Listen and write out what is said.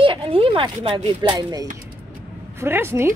En hier maak je mij weer blij mee. Voor de rest niet.